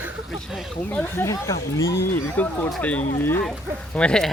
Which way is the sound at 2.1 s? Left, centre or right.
Left.